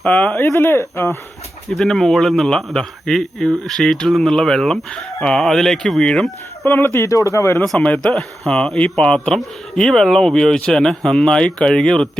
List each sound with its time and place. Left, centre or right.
0.0 s speech: centre
0.4 s speech: left
1.7 s a man's voice: centre
6.7 s speech: left
7.8 s a man's voice: centre